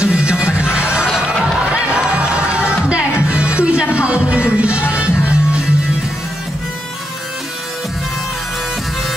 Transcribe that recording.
চাপ থাকে না। দেখ, তুই যা ভালো মনে করিস।